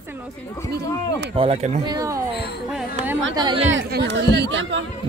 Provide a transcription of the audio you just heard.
Hola, que no. Podemos estar ahí en la orillita.